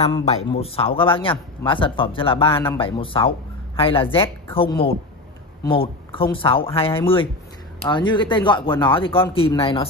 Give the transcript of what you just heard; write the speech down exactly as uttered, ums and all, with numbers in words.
Năm bảy một sáu các bác nhá. Mã sản phẩm sẽ là ba năm bảy một sáu hay là Z không một một không sáu hai hai mươi. À, như cái tên gọi của nó thì con kìm này nó